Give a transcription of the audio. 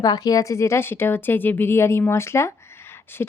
বাকি আছে যেটা, সেটা হচ্ছে এই যে বিরিয়ানি মশলা। সেটা।